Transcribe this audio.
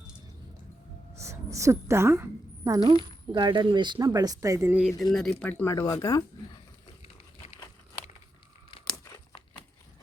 ಸುತ್ತ ನಾನು ಗಾರ್ಡನ್ ವೇಸ್ಟ್ನ ಬಳಸ್ತಾ ಇದ್ದೀನಿ ಇದನ್ನು ರಿಪಾಟ್ ಮಾಡುವಾಗ.